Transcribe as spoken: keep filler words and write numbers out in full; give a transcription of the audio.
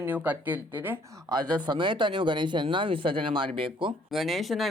ನೀವು ಕಟ್ಟಿರ್ತೀರಿ, ಅದರ ಸಮೇತ ನೀವು ಗಣೇಶನ ವಿಸರ್ಜನೆ ಮಾಡಬೇಕು. ಗಣೇಶನ.